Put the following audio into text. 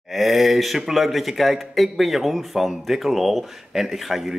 Hey, superleuk dat je kijkt. Ik ben Jeroen van Dikke Lol en ik ga jullie